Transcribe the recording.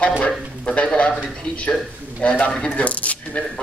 Public, but they've allowed me to teach it, and I'm going to give you the 2-minute.